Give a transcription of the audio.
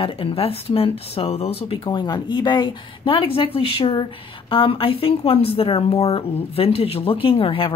Investment, so those will be going on eBay. Not exactly sure. I think ones that are more vintage looking or have